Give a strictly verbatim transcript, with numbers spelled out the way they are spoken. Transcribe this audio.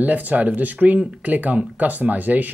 Left side of the screen, click on Customization.